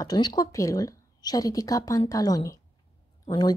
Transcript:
Atunci copilul și-a ridicat pantalonii. Unul